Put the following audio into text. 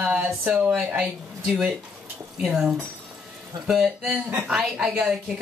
So I do it, you know. But then I got a kick.